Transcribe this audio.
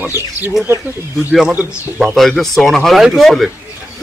আমাদের। কি বলতে? দুটি আমাদের বাতাইদের সনাহার ছেলে।